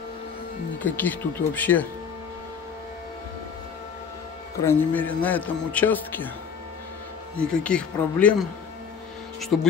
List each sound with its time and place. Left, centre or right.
0.8 s a man's voice: centre
4.6 s a man's voice: centre
7.3 s a man's voice: centre
9.5 s a man's voice: centre